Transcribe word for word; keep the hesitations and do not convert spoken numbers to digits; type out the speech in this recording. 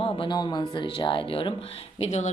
Abone olmanızı rica ediyorum. Videoları